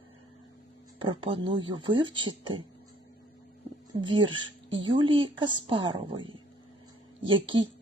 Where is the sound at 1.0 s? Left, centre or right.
Right.